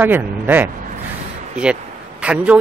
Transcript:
하게 됐는데, 이제 단종.